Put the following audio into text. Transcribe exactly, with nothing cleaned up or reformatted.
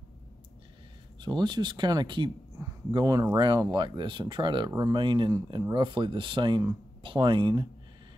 So let's just kinda keep going around like this and try to remain in, in roughly the same plane.